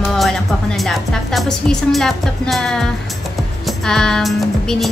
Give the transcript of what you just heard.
Mawawalan po ako ng laptop. Tapos yung isang laptop na binili